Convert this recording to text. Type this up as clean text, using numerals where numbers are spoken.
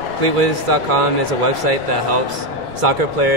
CleatWiz.com is a website that helps soccer players